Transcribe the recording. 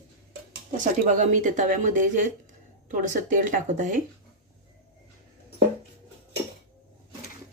त्यासाठी बघा मी ते तव्यामध्ये जे थोडंसं तेल टाकत आहे.